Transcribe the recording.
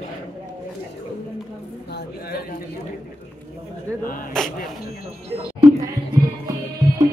दे दो।